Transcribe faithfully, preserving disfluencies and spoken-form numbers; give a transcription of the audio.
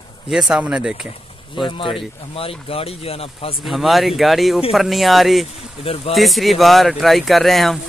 ये सामने देखें, ये हमारी हमारी गाड़ी जो है ना फंस गई, हमारी गाड़ी ऊपर नहीं आ रही। इधर तीसरी बार ट्राई कर रहे हैं हम।